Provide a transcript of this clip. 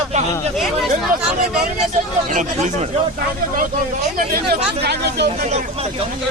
Madam, please madam.